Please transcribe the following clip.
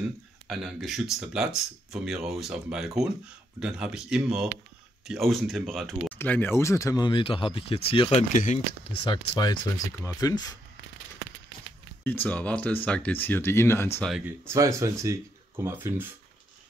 An einen geschützten Platz, von mir aus auf dem Balkon, und dann habe ich immer die Außentemperatur. Das kleine Außenthermometer habe ich jetzt hier rangehängt, das sagt 22,5. Wie zu erwarten, sagt jetzt hier die Innenanzeige 22,5.